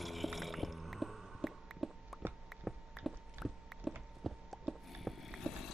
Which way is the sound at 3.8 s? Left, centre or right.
Left.